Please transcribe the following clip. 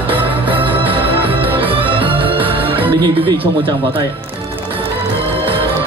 Đề nghị quý vị cho một tràng pháo tay.